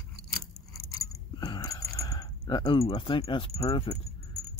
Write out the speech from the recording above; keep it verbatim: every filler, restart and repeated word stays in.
Uh, oh, I think that's perfect.